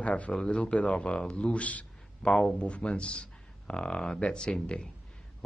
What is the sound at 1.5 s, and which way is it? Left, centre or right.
Speech, left.